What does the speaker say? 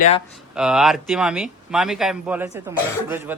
आरती मामी. मामी, काय बोलायचंय तुम्हाला सूरज?